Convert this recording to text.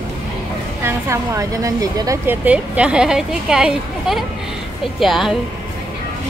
Ăn xong rồi cho nên về chỗ đó chơi tiếp. Trời ơi, trái cây. Cái chợ.